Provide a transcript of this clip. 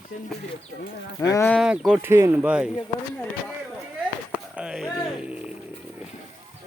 হ্যাঁ, কঠিন ভাই। আরে।